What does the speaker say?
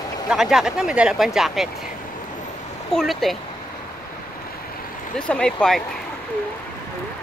Naka-jacket na, may dala pang jacket. Pulot eh. Doon sa may park.